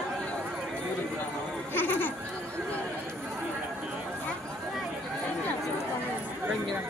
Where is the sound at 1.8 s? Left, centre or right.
Left.